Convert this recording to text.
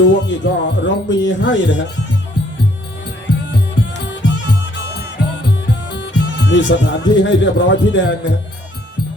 ดวงอีกก็เรามีให้นะฮะ มีสถานที่ให้เรียบร้อยพี่แดงนะฮะ